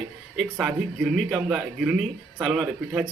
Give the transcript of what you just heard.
एक साधी गिरणी कामगार, गिरणी चालवणारे, पिठाची.